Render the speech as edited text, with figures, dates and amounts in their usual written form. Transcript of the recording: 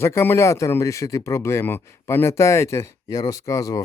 З акумулятором рішити проблему. Пам'ятаєте, я розказував.